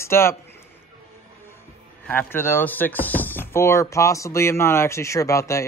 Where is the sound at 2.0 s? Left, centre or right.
Centre.